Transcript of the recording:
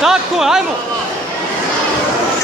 Tako je, ajmo!